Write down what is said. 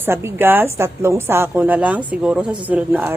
Sa bigas, 3 sako na lang siguro sa susunod na araw.